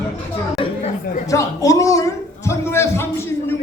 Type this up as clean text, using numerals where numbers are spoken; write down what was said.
자, 오늘 1936.